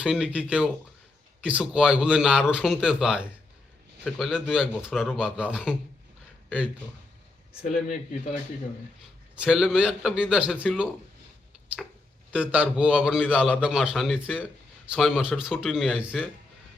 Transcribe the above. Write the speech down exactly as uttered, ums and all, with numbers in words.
শুনি কি কেউ কিছু কয়? বলে না, আরো শুনতে চায়। সে কইলে দুই এক বছর আরো বাঁচাও, এই তো। ছেলে মেয়ে কি, তারা কি করে? ছেলে মেয়ে একটা বিদেশে ছিল, তো তার বউ আবার নিজে আলাদা মাসা নিছে, ছয় মাসের ছুটি নিয়ে আইছে।